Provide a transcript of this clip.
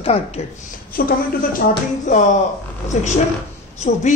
Connected. So coming to the charging section, so we